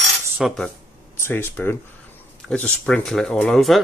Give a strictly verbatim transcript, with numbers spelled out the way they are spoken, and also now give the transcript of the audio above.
Sod that teaspoon. Let's just sprinkle it all over.